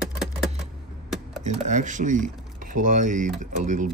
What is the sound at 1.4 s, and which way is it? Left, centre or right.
Speech, right.